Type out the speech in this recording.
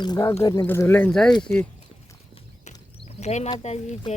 ગાગર ને બધું લઈને જાય છે. જય માતાજી, જય.